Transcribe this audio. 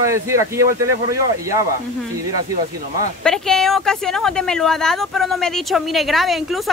Decir, aquí llevo el teléfono yo y ya va. Si hubiera sido así nomás. Pero es que hay ocasiones donde me lo ha dado, pero no me ha dicho, mire, grave. Incluso